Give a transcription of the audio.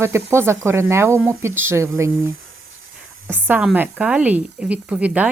Позакореневому підживленні. Саме калій відповідає.